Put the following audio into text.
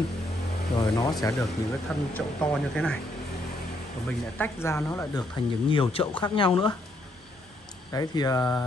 Rồi nó sẽ được những cái thân chậu to như thế này. Và mình lại tách ra nó lại được thành những nhiều chậu khác nhau nữa. Đấy thì.